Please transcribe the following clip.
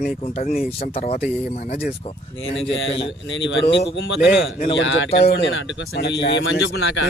నీకు ఉంటుంది, నీ ఇష్టం, తర్వాత ఏమైనా చేసుకో. నేను ఇవన్నీ కుకుంబోతాను. నేను ఒకటి చెప్తా చూడు. నేను అడ్డుకొస్తాను. నువ్వు ఏమని చెప్పు నాకు.